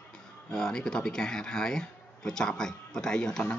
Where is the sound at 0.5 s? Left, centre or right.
Centre.